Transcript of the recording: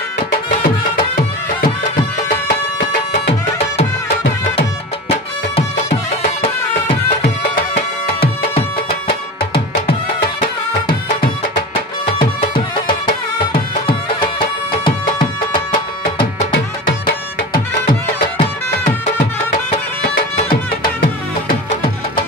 (no speech)